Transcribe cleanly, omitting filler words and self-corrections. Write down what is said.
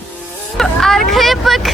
Arkaya bakın.